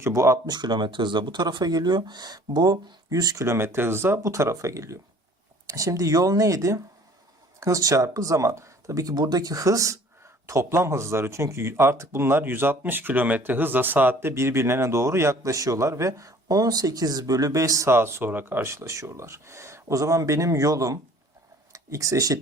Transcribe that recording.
Bu 60 km hızla bu tarafa geliyor. Bu 100 km hızla bu tarafa geliyor. Şimdi yol neydi? Hız çarpı zaman. Tabii ki buradaki hız toplam hızları. Çünkü artık bunlar 160 km hızla saatte birbirlerine doğru yaklaşıyorlar ve 18 bölü 5 saat sonra karşılaşıyorlar. O zaman benim yolum x eşit.